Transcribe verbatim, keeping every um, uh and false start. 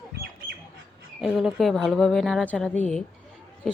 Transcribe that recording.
এগুলোকে ভালোভাবে নাড়াচাড়া দিয়ে।